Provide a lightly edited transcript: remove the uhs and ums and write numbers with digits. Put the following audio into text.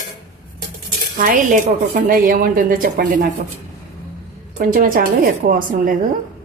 Oil లేకోకుండా ఏముంటుందో చెప్పండి నాకు. కొంచెమే చాలు, ఎక్కువ అవసరం లేదు.